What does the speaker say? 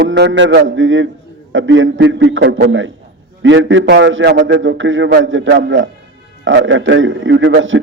উন্নয়নের রাজনীতির বিএনপির বিকল্প নাই। বিএনপি পাশাপাশি আমাদের দক্ষিণ সুরমায় যেটা আমরা একটা ইউনিভার্সিটি।